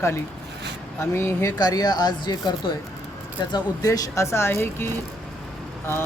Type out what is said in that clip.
खाली आम्ही हे कार्य आज जे करतो आहे, त्याचा उद्देश असा आहे की.